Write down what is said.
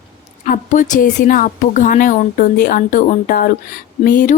అప్పు చేసిన అప్పుగానే ఉంటుంది అంటూ ఉంటారు. మీరు.